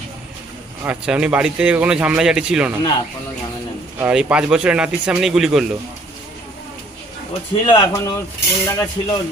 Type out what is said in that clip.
আচ্ছা, আপনি বাড়িতে কোনো ঝামেলাঝাটি ছিল না? না, কোনো ঝামেলা নেই। আর এই 5 বছরের নাতির সামনেই গুলি করলো? ও ছিল, এখন ও কোন জায়গা ছিল।